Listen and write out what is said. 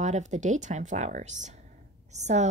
Lot of the daytime flowers. So